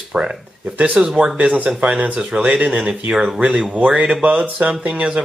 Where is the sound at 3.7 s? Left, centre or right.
Right.